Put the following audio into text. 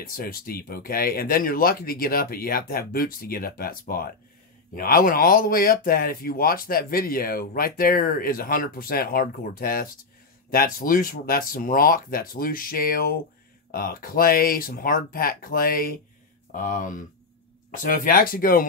It's so steep, okay? And then you're lucky to get up it. You have to have boots to get up that spot. You know, I went all the way up that. If you watch that video, right there is 100% hardcore test. That's loose. That's some rock. That's loose shale, clay, some hard packed clay. So if you actually go and